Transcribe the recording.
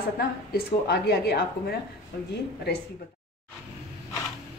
साथ ना इसको आगे आगे आपको मैं ना ये रेसिपी बता।